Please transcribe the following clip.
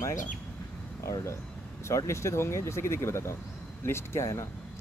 आएगा और short listed होंगे। जैसे कि देखिए बताता हूँ लिस्ट क्या है ना।